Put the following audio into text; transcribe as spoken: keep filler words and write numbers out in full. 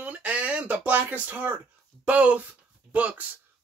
And The Blackest Heart, both books.